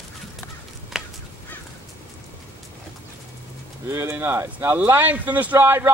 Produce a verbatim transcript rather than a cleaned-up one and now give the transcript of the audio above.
Really nice. Now lengthen the stride.